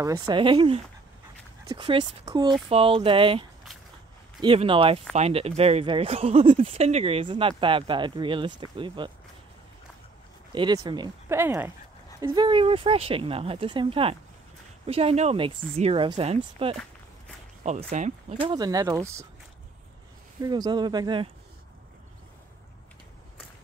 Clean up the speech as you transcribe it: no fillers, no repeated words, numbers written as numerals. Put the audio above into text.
I was saying, it's a crisp, cool fall day. Even though I find it very, very cold. It's 10 degrees. It's not that bad, realistically, but it is for me. But anyway, it's very refreshing, though, at the same time. Which I know makes zero sense, but all the same. Look at all the nettles. Here goes all the way back there.